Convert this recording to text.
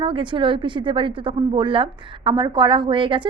গেছিলো ওই পিসিদের বাড়িতে, তখন বললাম আমার করা হয়ে গেছে।